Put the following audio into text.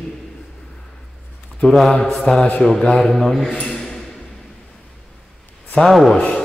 która stara się ogarnąć całość.